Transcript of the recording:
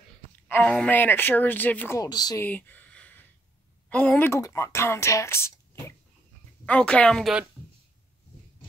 Oh man, it sure is difficult to see. Oh, let me go get my contacts. Okay, I'm good.